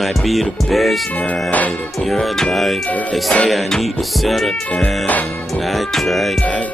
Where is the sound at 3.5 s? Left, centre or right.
Centre.